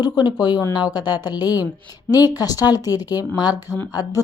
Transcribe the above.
కూరుకొని పోయి ఉన్నావు కదా తల్లి. నీ కష్టాలు తీరికే మార్గం అద్భుతం.